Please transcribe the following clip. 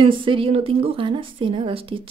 En serio, no tengo ganas de nada. Estoy